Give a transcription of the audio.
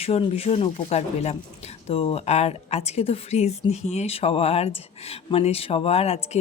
ভীষণ ভীষণ উপকার পেলাম। তো আর আজকে তো ফ্রিজ নিয়ে সবার আজকে।